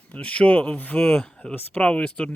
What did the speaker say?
Що з правої сторони.